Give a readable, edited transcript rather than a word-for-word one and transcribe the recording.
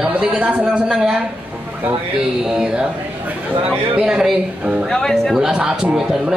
Yang penting kita senang-senang ya. Oke, gitu. Piye, Negeri? Bola salju edan.